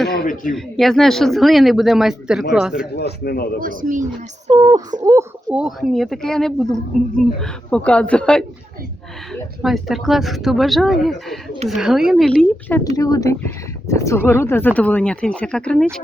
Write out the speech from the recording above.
Навиків. Я знаю, що з глини буде майстер-клас. Майстер-клас не треба брати. Ось мій майстер. Ох, ох, ох, ні, таке я не буду показувати. Майстер-клас, хто бажає, з глини ліплять люди. Це свого роду задоволення. Дивіться, яка криничка.